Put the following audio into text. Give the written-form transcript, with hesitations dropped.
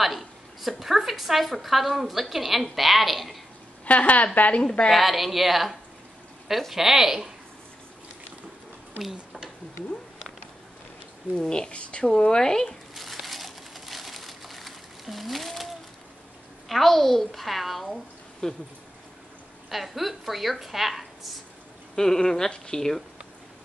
It's the perfect size for cuddling, licking, and batting. Haha, batting the bat. Batting, yeah. Okay. Next toy. Owl Pal. A hoot for your cats. That's cute.